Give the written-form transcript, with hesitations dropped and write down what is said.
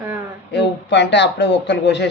ఇక ఉప్పు అంటే అప్పుడే ఒక్కలు కోసేసి.